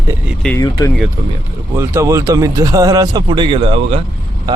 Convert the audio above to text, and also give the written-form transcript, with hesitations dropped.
इथे युटर्न घेतो मी आता. बोलता बोलता मी जरासा पुढे गेलो. हा बघा.